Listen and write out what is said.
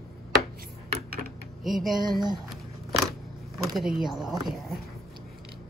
Even we'll get a yellow here.